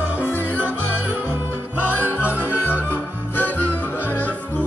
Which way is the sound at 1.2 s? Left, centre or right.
Right.